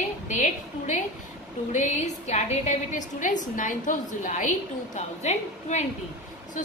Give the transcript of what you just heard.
Date today is क्या date है बेटे students? 9th of July 2020. So.